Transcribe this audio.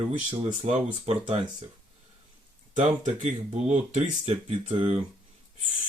Перевищили славу спартанців. Там таких було 300 під.